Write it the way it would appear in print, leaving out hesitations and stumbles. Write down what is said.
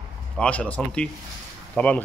10 سم. طبعا.